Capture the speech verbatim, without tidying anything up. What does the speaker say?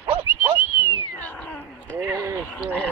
Eso.